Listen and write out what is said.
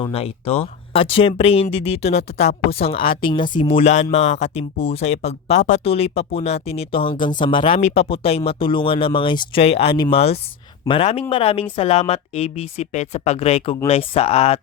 Na ito. At syempre hindi dito natatapos ang ating nasimulan, mga katimpusay. Ipagpapatuloy pa po natin ito hanggang sa marami pa po tayong matulungan ng mga stray animals. Maraming maraming salamat, ABC Pet, sa pag-recognize sa atin.